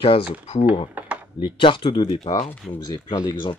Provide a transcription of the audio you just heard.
Case pour les cartes de départ. Donc vous avez plein d'exemples.